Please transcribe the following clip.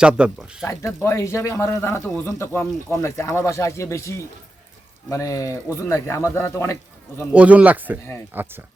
4 দাঁত বয়স। 4 দাঁত বয়স হিসাবে আমার জানা তো ওজনটা কম কম লাগছে। আমার বাসায় আসিয়ে বেশি মানে ওজন লাগছে, আমার জানা তো অনেক ওজন ওজন লাগছে। হ্যাঁ। আচ্ছা।